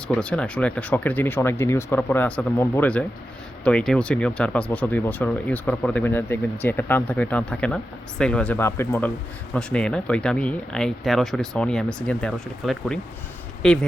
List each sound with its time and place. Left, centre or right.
0.1 s speech: centre